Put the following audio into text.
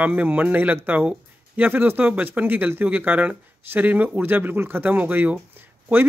काम में मन नहीं लगता हो, या फिर दोस्तों बचपन की गलतियों के कारण शरीर में ऊर्जा बिल्कुल ख़त्म हो गई हो, कोई भी।